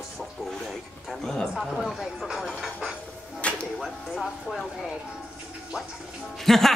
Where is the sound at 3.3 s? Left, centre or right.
Left.